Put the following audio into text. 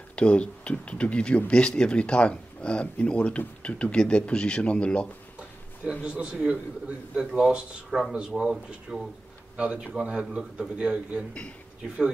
To give your best every time in order to get that position on the lock. Yeah, and just also that last scrum as well, just now that you've gone ahead and look at the video again, do you feel